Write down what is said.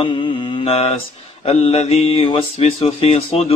الناس، الذي يوسوس في صدور.